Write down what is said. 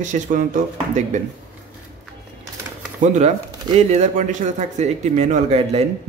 শেষ পর্যন্ত দেখবেন। বন্ধুরা, এই লেজার পয়েন্টের সাথে থাকছে একটি ম্যানুয়াল গাইডলাইন।